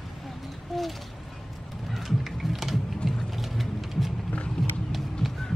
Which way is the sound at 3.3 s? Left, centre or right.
Centre.